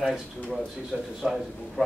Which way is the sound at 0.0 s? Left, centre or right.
Centre.